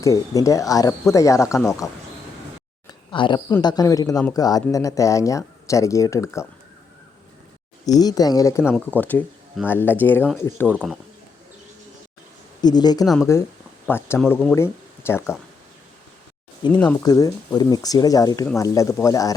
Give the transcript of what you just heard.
ഇതിന്റെ അരപ്പ് തയ്യാറാക്കാൻ നോക്കാം. അരപ്പ് ഉണ്ടാക്കാൻ വേണ്ടിയിട്ട് നമുക്ക് ആദ്യം തന്നെ തേങ്ങ ചിരകിയിട്ട് എടുക്കാം. ഈ തേങ്ങയിലേക്ക് നമുക്ക് കുറച്ച് നല്ല ജീരകം ഇട്ട് കൊടുക്കണം. ഇതിലേക്ക് നമുക്ക് പച്ചമുളകും കൂടി ചേർക്കാം. ഇനി നമുക്കിത് ഒരു മിക്സിയുടെ ജാറിയിട്ട് നല്ലതുപോലെ.